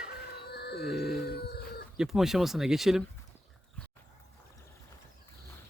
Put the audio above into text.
Yapım aşamasına geçelim.